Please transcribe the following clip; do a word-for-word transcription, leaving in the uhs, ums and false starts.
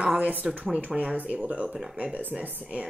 August of twenty twenty, I was able to open up my business and